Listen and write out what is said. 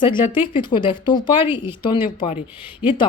Це для тих підходить, хто в парі і хто не в парі. І так.